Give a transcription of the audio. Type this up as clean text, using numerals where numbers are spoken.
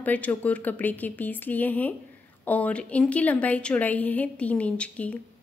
पर चौकोर कपड़े के पीस लिए हैं और इनकी लंबाई चौड़ाई है 3 इंच की।